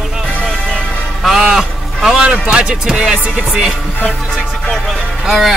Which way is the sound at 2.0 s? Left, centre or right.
Centre.